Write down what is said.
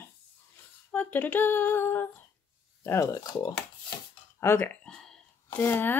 Da, da, da. That'll look cool. Okay. Then.